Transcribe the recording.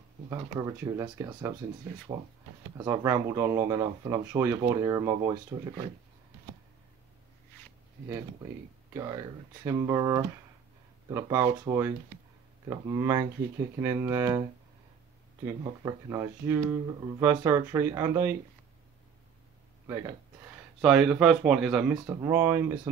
Without further ado, let's get ourselves into this one, as I've rambled on long enough, and I'm sure you're bored hearing my voice to a degree. Here we go. Timber, got a Baltoy, got a Mankey kicking in there. Do not recognise you. Reverse territory and a... There you go. So the first one is a Mr. Rime. It's a